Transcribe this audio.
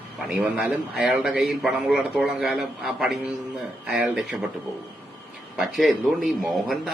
പണി വന്നാലും അയാളുടെ കയ്യിൽ പണമുള്ളിടത്തോളം കാലം ആ പണിയിൽ നിന്ന് അയാൾ രക്ഷപ്പെട്ടു പോകും. പക്ഷേ എന്തുകൊണ്ട് ഈ മോഹൻദാസ്